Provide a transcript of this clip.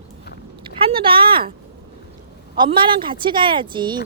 하늘아, 엄마랑 같이 가야지.